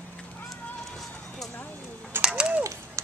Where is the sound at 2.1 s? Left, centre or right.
Right.